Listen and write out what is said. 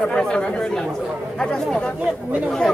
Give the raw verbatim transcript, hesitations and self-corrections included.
I never heard that. I just